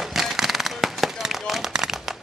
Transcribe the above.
Thank you for going on.